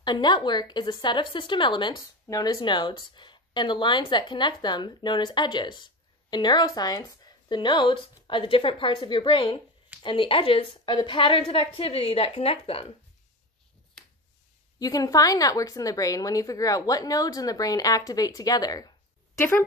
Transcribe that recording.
A network is a set of system elements, known as nodes, and the lines that connect them, known as edges. In neuroscience, the nodes are the different parts of your brain, and the edges are the patterns of activity that connect them. You can find networks in the brain when you figure out what nodes in the brain activate together. Different